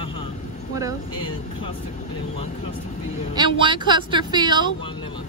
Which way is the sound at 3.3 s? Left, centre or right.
Centre.